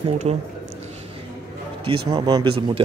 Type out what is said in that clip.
Motor. Diesmal aber ein bisschen moderner.